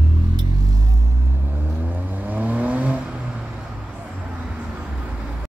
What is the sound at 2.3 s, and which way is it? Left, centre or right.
Vehicle, centre.